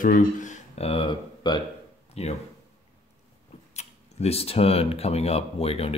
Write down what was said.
Through, but you know, this turn coming up, we're going to